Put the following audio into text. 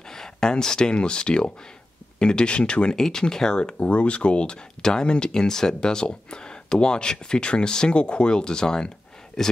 and stainless steel, in addition to an 18-karat rose gold diamond inset bezel. The watch, featuring a single coil design, is